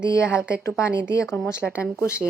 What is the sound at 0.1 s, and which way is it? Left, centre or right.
A woman's voice, left.